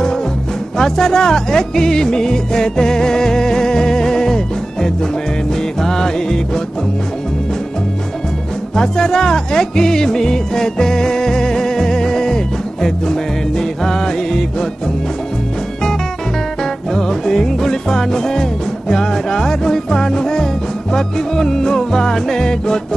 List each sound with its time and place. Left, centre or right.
0.7 s music: centre
5.8 s music: centre
8.7 s music: centre
16.9 s music: centre